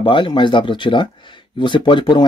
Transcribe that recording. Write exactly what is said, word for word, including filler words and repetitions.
Trabalho, mas dá para tirar. E você pode pôr um